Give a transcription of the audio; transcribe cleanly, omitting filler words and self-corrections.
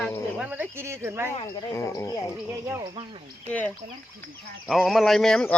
ขึ้นมันได้กี่ดีขึ้นไหม ก็ได้สองเที่ยพี่เย่ามาให้ เจ้ เอามาไล่แม่มันออก